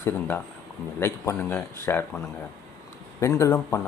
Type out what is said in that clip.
இருந்தால் கொஞ்சம் லைக் பண்ணுங்கள், ஷேர் பண்ணுங்கள். பெண்களும் பண்ண.